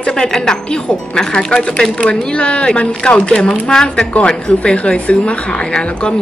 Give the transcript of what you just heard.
จะเป็นอันดับที่ 6 นะคะ ก็จะเป็นตัวนี้เลย มันเก่าแก่มากๆ แต่ก่อนคือเฟยเคยซื้อมาขายนะ แล้วก็มี